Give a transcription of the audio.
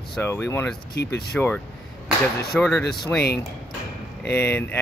So we want to keep it short because the shorter the swing, and